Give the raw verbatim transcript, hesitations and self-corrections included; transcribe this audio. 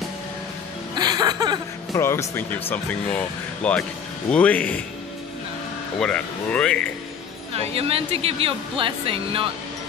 But I was thinking of something more like, wee. No. What about wee? No, you're meant to give your blessing, not.